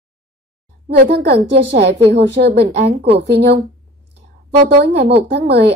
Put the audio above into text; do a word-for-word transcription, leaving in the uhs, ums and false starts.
Người thân cận chia sẻ về hồ sơ bệnh án của Phi Nhung. Vào tối ngày một tháng mười,